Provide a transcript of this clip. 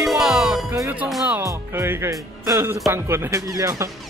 哇，哥又中了哦！可以可以，这是翻滚的力量。